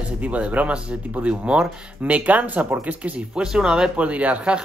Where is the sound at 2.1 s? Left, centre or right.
Right.